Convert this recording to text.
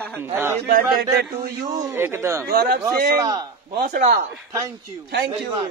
Happy birthday to you. एकदम। Gaurav Singh Bhosla. Thank you. Thank you.